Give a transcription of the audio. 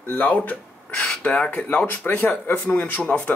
Lautsprecheröffnungen schon auf der